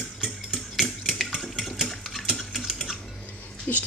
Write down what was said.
Ich